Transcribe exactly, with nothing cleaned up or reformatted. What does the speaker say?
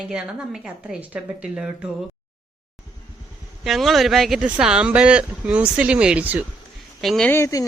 വാങ്ങിക്കുന്നതാണ്. അമ്മയ്ക്ക് അത്ര ഇഷ്ടപ്പെട്ടില്ല കേട്ടോ. ഞങ്ങൾ ഒരു packet sample muesli മേടിച്ചു. എങ്ങനെ?